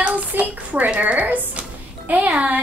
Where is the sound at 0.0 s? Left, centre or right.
Right.